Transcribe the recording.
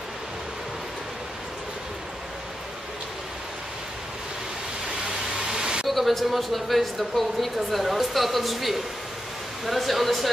Długo będzie można wejść do południka zero. Jest to oto drzwi. Na razie one się